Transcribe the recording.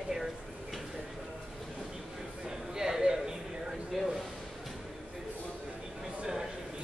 Heresy. Yeah, it is. I knew it.